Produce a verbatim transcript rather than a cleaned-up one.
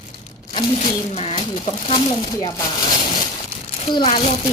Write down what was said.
อบิดีนมาอยู่ตรงข้ามโรงพยาบาล คือร้านโรตี